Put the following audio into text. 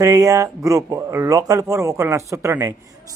Shreya group local for વોકલના સૂત્રને.